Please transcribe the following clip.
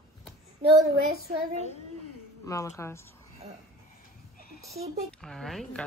No, the red sweater. Malachi's. She picked. All right, got.